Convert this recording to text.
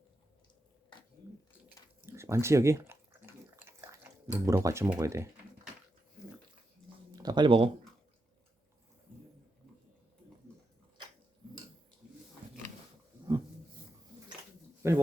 많지 여기? 이거 물하고 같이 먹어야 돼. 자, 빨리 먹어. 응. 빨리 먹어.